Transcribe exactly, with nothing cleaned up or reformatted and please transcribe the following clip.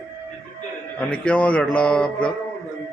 आणि केव्हा घडला अपघात?